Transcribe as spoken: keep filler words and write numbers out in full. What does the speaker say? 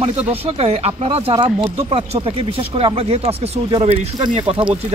সম্মানিত দর্শক, আপনারা যারা মধ্যপ্রাচ্য থেকে, বিশেষ করে আমরা যেহেতু আজকে সৌদি আরবের ইস্যুটা নিয়ে কথা বলছি।